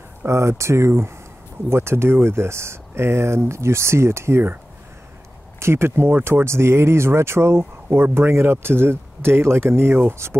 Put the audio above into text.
To what to do with this, and you see it here. Keep it more towards the 80s retro, or bring it up to the date like a neo sport.